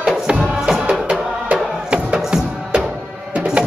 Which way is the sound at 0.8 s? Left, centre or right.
Right.